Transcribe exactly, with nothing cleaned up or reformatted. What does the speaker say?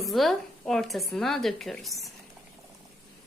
Ortasına döküyoruz.